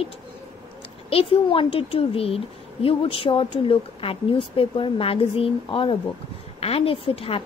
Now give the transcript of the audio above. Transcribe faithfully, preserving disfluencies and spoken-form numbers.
If you wanted to read, you would sure to look at newspaper, magazine or a book. And if it happened